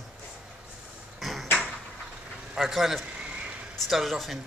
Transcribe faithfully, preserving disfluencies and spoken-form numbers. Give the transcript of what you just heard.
I kind of started off in.